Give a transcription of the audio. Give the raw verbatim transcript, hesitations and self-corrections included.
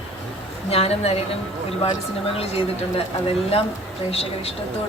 ഞാനും നരേനും ഒരുപാട് സിനിമകൾ ചെയ്തിട്ടുണ്ട്. അതെല്ലാം പ്രേക്ഷകർ ഇഷ്ടത്തോടെ.